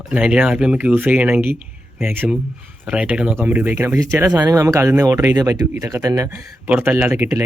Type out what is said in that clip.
99 RPM ഒക്കെ use ചെയ്യണമെങ്കിൽ maximum റേറ്റൊക്കെ നോക്കാൻ വേണ്ടി ഉപയോഗിക്കണം. പക്ഷേ ചില സാധനങ്ങൾ നമുക്ക് അതിൽ നിന്ന് ഓർഡർ ചെയ്തേ പറ്റൂ. ഇതൊക്കെ തന്നെ പുറത്തല്ലാതെ കിട്ടില്ല.